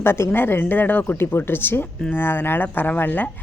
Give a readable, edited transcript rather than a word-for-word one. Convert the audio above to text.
பார்த்திங்கன்னா 2 தடவை குட்டி போட்டுருச்சு. அதனால் பரவாயில்ல.